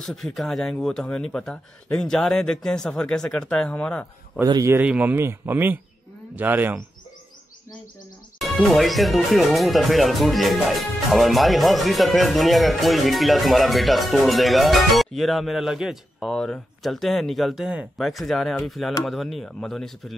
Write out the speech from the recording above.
से फिर कहाँ जाएंगे वो तो हमें नहीं पता, लेकिन जा रहे हैं, देखते हैं सफ़र कैसे कटता है हमारा। उधर ये रही मम्मी। मम्मी जा रहे हैं हम। तू ऐसे दुखी होबू तो फिर हम टूट जाए माई। हमार माई हंस दी तो फिर दुनिया का कोई भी किला तुम्हारा बेटा तोड़ देगा। ये रहा मेरा लगेज और चलते हैं, निकलते हैं। बाइक से जा रहे हैं अभी फिलहाल मधुबनी, मधुबनी से फिर।